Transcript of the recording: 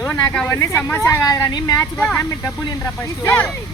నాకు అవన్నీ సమస్య కాదురా, నీ మ్యాచ్ కొట్టినా మీరు డబ్బులు ఇంట్రా ఫస్ట్.